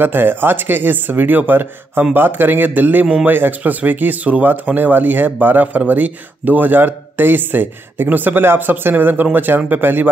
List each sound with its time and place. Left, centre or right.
0.0 s speech: right